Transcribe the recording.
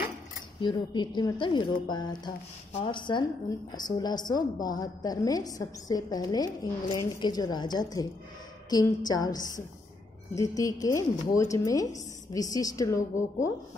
Europe, Italy मतलब Europe आया था। और सन 1672 में सबसे पहले इंग्लैंड के जो राजा थे किंग चार्ल्स द्वितीय के भोज में विशिष्ट लोगों को।